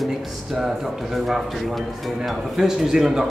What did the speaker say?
The next Doctor Who after the one that's there now. The first New Zealand Doctor.